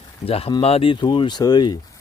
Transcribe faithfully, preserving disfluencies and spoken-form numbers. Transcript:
이제 한마디 둘 서이.